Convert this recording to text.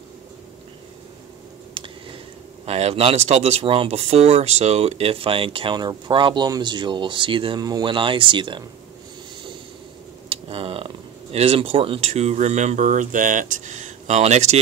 I have not installed this ROM before, so if I encounter problems, you'll see them when I see them. It is important to remember that on XDA